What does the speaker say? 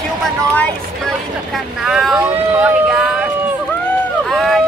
Filma nós pra ir no canal, corre gato. Ai,